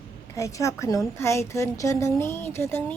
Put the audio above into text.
ใครชอบขนมไทยเชิญเชิญทางนี้เชิญทางนี้